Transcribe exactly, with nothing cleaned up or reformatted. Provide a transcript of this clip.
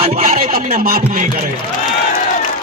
ક્યારેય તમને માફ નહીં કરે.